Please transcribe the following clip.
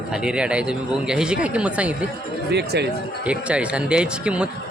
खाली रेड आहे, तुम्ही बघून घ्या. ह्याची काय किंमत सांगितली? 140. 140. आणि द्यायची किंमत?